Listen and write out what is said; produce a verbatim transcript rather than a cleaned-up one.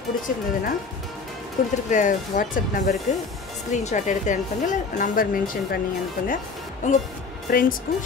பிடிச்சிருந்ததுன்னா கொடுத்துருக்குற வாட்ஸ்அப் நம்பருக்கு ஸ்க்ரீன்ஷாட் எடுத்து அனுப்புங்க, இல்லை நம்பர் மென்ஷன் பண்ணி அனுப்புங்க. உங்கள் ஃப்ரெண்ட்ஸ்க்கும்.